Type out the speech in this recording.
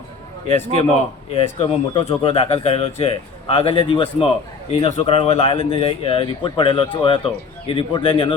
એસકેમાં મોટો છોકરો દાખલ કરેલો છે. આગળના દિવસમાં એના છોકરાનો લાયેલ રિપોર્ટ પડેલો હતો. એ રિપોર્ટ લઈને એનો.